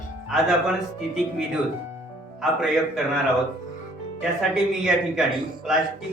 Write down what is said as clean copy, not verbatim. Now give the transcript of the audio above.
आज आपण स्थितिक विद्युत हा प्रयोग करणार आहोत. त्यासाठी मी या ठिकाणी प्लास्टिक.